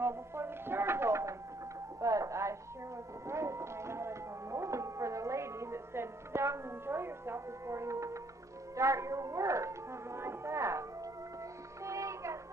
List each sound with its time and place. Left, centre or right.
0.0 s chopping: right
2.0 s radio: right
3.3 s music: right
8.7 s speech: right
11.8 s music: right